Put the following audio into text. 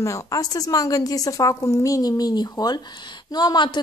Meu. Astăzi m-am gândit să fac un mini, mini haul. Nu am atât.